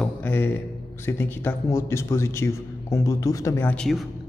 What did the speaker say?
Você tem que estar com outro dispositivo com Bluetooth também ativo.